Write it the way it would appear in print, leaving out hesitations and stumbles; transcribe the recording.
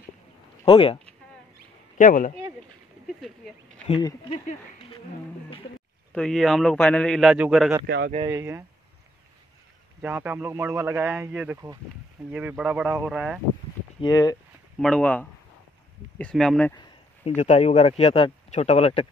हो गया? क्या बोला? तो ये हम लोग फाइनली इलाज वगैरह करके आ गए हैं। जहाँ पे हम लोग मड़ुआ लगाए हैं, ये देखो ये भी बड़ा बड़ा हो रहा है। ये मड़ुआ, इसमें हमने जुताई वगैरह किया था छोटा वाला।